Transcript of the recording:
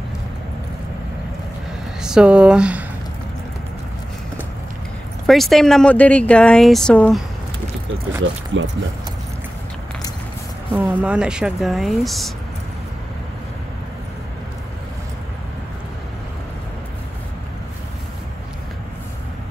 So first time na mo diri, guys. So ito sa map na. Oh, mao na siya, guys.